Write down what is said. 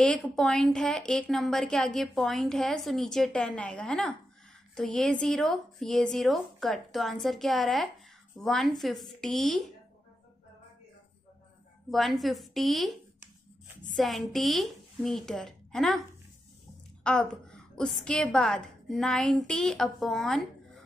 एक पॉइंट है, एक नंबर के आगे पॉइंट है, सो नीचे 10 आएगा, है ना। तो ये 0 ये 0 कट, तो आंसर क्या आ रहा है 150 सेंटीमीटर, है ना। अब उसके बाद 90 अपॉन।